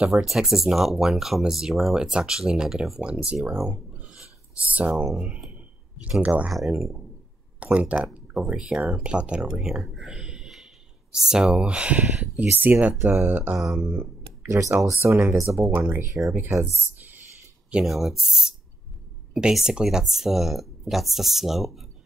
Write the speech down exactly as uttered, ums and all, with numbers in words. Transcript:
The vertex is not one comma zero, it's actually negative one, zero. So you can go ahead and point that over here, plot that over here. So you see that the um, there's also an invisible one right here because, you know, it's basically that's the that's the slope.